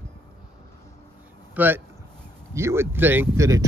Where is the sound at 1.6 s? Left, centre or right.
Centre.